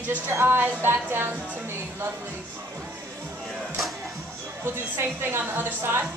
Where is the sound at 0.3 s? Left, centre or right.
Right.